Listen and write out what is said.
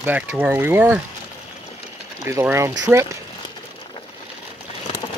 Back to where we were. Be the round trip.